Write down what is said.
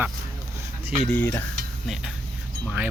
ที่ดีนะเนี่ย ไม้